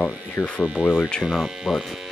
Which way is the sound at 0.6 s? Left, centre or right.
Centre.